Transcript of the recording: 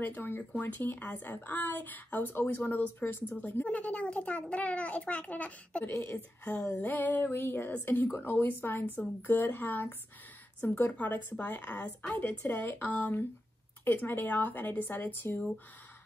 It during your quarantine, as have I. I was always one of those persons who was like, no, I'm not gonna download TikTok, blah, blah, blah, it's whack, blah, blah. But it is hilarious, and you can always find some good hacks, some good products to buy, as I did today. It's my day off, and I decided to